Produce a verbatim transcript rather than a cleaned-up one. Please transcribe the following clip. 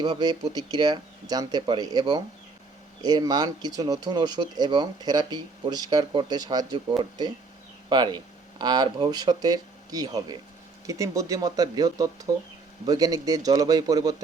কীভাবে প্রতিক্রিয়া জানতে পারে এবং এর মান কিছু নতুন ওষুধ এবং থেরাপি পরিষ্কার করতে সাহায্য করতে পারে। আর ভবিষ্যতের কী হবে? কৃত্রিম বুদ্ধিমত্তা, বৃহৎ তথ্য বৈজ্ঞানিকদের জলবায়ু পরিবর্তন।